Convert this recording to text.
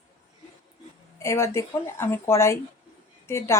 এবার দেখুন আমি কড়াইতে।